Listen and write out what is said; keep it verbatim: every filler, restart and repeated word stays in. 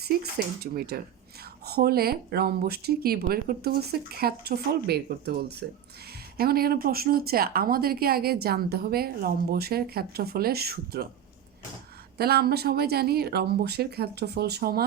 Six centimetre হলে রম্বসটি কি বের করতে বলছে? ক্ষেত্রফল বের করতে বলছে। এখন এখানে প্রশ্ন হচ্ছে, আমাদেরকে আগে জানতে হবে রম্বসের ক্ষেত্রফলের সূত্র। তাহলে আমরা সবাই জানি রম্বসের ক্ষেত্রফল সমান।